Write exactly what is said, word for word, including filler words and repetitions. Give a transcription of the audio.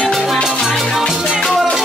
(no speech)